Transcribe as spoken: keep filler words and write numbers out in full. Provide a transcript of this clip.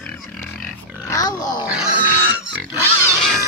Hello.